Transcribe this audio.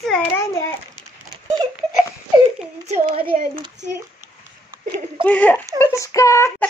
വരാൻ ഞാൻ ചോര അടിച്ച്.